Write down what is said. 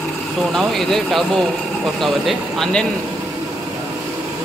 So now இது turbo work ஆகுது. And then